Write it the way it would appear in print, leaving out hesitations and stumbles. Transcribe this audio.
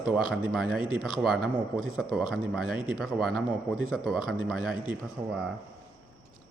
Āgantimāya iti bhagavā. Namo bodhisatto āgantimāya iti bhagavā. Namo bodhisatto āgantimāya iti bhagavā.